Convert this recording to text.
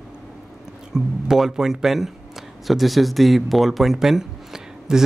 Ballpoint pen. So this is the ballpoint pen. This